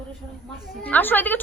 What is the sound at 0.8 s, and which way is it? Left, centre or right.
Speech, centre.